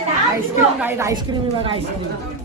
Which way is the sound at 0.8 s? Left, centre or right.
Centre.